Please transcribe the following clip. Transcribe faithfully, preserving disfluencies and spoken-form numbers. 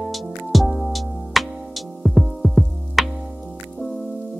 (no speech)